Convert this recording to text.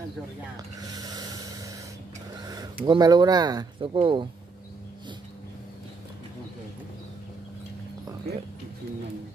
Engko melu ora tuku.